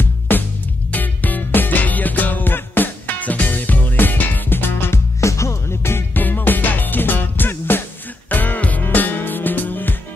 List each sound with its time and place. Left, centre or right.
0.3 s music: left
5.2 s music: left